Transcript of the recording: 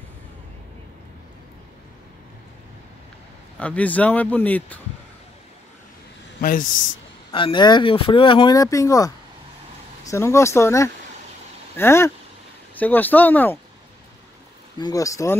A visão é bonito, mas a neve e o frio é ruim, né, Pingo? Você não gostou, né? Hã? Você gostou ou não? Não gostou, né?